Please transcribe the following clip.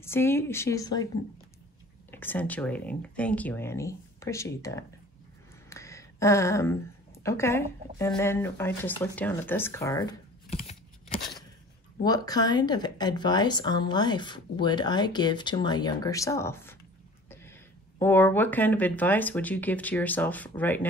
See, she's like accentuating. Thank you, Annie. Appreciate that. Okay, and then I just looked down at this card. What kind of advice on life would I give to my younger self? Or what kind of advice would you give to yourself right now?